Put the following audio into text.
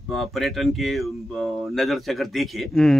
पर्यटन के नज़र से अगर देखें।